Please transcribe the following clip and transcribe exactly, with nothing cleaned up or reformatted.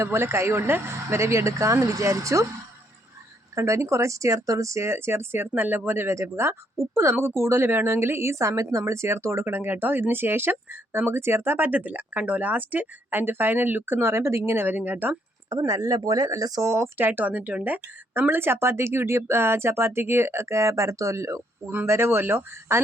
നല്ലപോലെ കൈ കൊണ്ട് വിരവിയെടുക്കാമെന്ന് വിചാരിച്ചു. കണ്ടോ, ഇനി കുറച്ച് ചേർത്ത് ചേർത്ത് ചേർത്ത് നല്ലപോലെ വിരവുക. ഉപ്പ് നമുക്ക് കൂടുതൽ വേണമെങ്കിൽ ഈ സമയത്ത് നമ്മൾ ചേർത്ത് കൊടുക്കണം കേട്ടോ. ഇതിന് ശേഷം നമുക്ക് ചേർത്താൽ പറ്റത്തില്ല. കണ്ടോ, ലാസ്റ്റ് അതിന്റെ ഫൈനൽ ലുക്ക് എന്ന് പറയുമ്പോൾ ഇതിങ്ങനെ വരും കേട്ടോ. അപ്പോൾ നല്ലപോലെ നല്ല സോഫ്റ്റായിട്ട് വന്നിട്ടുണ്ട്. നമ്മൾ ചപ്പാത്തിക്ക് ഇടിയ ചപ്പാത്തിക്ക് ഒക്കെ പരത്തുമല്ലോ, വരവുമല്ലോ. അതിന്.